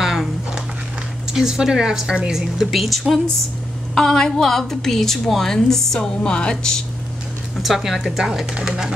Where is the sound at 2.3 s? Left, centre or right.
Centre.